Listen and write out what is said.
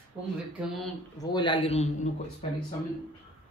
Vamos ver, porque eu não... Vou olhar ali no coisa. Espera aí só um minuto.